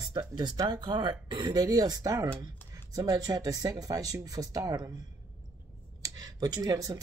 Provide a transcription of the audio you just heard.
The star card, that is stardom. Somebody tried to sacrifice you for stardom. But you having some